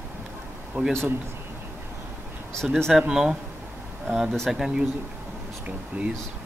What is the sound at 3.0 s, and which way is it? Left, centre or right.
Speech, centre.